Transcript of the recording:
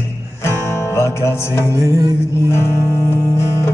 Wakacyjnych dni.